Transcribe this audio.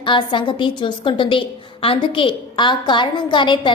ఆ సంగతి చూసుకుంటుంది. అందుకే ఆ కారణంగానే.